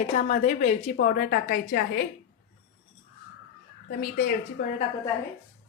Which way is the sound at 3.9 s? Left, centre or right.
Left.